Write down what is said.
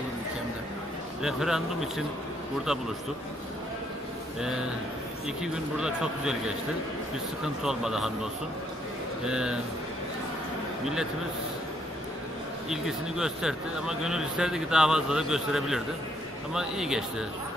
Ülkemde. Referandum için burada buluştuk. 2 gün burada çok güzel geçti. Bir sıkıntı olmadı hamdolsun. Milletimiz ilgisini gösterdi ama gönül isterdi ki daha fazla da gösterebilirdi. Ama iyi geçti.